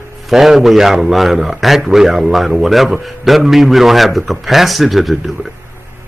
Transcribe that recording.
fall way out of line or act way out of line or whatever, doesn't mean we don't have the capacity to do it.